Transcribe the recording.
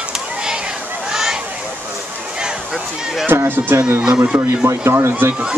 Pass intended to number 30, Mike Darden's incomplete.